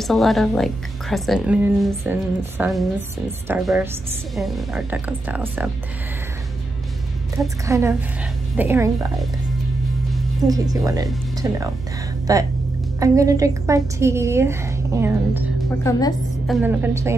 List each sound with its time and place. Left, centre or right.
0.0 s speech: centre
7.3 s a woman's voice: centre
15.8 s speech: centre